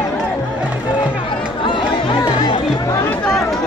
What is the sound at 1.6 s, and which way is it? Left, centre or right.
Chatter, left.